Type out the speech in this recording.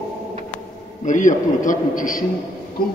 Maria portà con Gesù.